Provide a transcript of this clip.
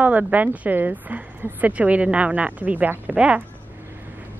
All the benches situated now not to be back to back.